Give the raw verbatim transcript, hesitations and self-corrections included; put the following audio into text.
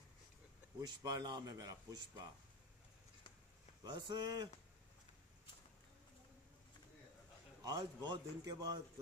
पुष्पा नाम है मेरा, पुष्पा। वैसे आज बहुत दिन के बाद।